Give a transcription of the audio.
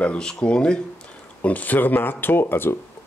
Berlusconi und firmato, also.